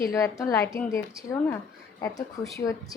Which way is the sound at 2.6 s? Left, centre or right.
Centre.